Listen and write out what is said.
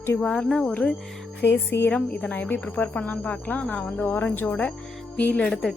எஃபெக்டிவான ஒரு face serum. இதை நான் எப்படி ப்ரிப்பேர் பண்ணலான்னு பார்க்கலாம். நான் வந்து ஆரஞ்சோட பீல் எடுத்துட்டு.